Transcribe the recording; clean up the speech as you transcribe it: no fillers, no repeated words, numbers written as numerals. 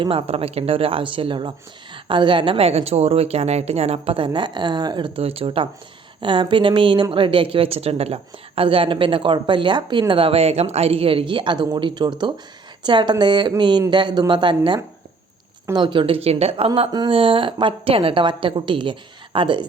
മാത്രം വെക്കേണ്ട ഒരു ആവശ്യമല്ലേ ഉള്ളൂ. അത് കാരണം വേഗം ചോറ് വെക്കാനായിട്ട് ഞാൻ അപ്പം തന്നെ എടുത്തു വെച്ചു കേട്ടോ. പിന്നെ മീനും റെഡിയാക്കി വെച്ചിട്ടുണ്ടല്ലോ, അത് കാരണം പിന്നെ കുഴപ്പമില്ല. പിന്നെ അതാ വേഗം അരി കഴുകി അതും കൂടി ഇട്ട് കൊടുത്തു. ചേട്ടൻ മീനിന്റെ ഇതുമ്മ തന്നെ നോക്കിക്കൊണ്ടിരിക്കുന്നുണ്ട്. അന്ന് വറ്റയാണ് കേട്ടോ, വറ്റക്കുട്ടിയില്ലേ അത്.